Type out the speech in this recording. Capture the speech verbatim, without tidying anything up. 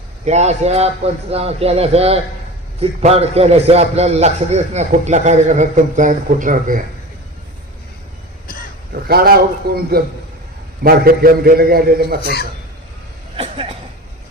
त्या अशा पंचनामा केल्याशिवाय, चिटफाड केल्याशिवाय आपल्याला लक्षात येत नाही कुठला कार्यकर्ता तुमचा आणि कुठला नाही. तर काढा हुडकून मार्केट कमिटीला गेलेले मतांचा.